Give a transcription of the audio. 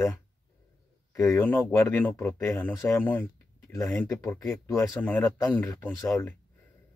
Que Dios nos guarde y nos proteja. No sabemos la gente por qué actúa de esa manera tan irresponsable.